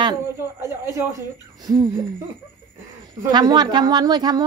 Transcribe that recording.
Khăm muat, khăm muat mui, khăm muat.